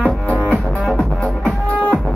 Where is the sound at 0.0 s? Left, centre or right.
Left.